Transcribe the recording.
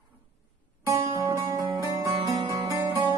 (no speech)